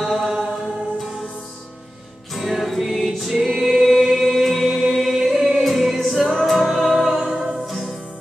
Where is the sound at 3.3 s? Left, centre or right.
Centre.